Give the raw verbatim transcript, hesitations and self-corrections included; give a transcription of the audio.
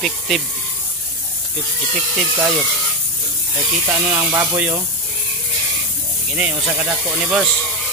Effective. Effective kayo. Kay kita na ang baboy oh. Kini unsa kadako ni boss?